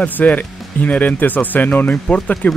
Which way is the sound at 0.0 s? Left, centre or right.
Left.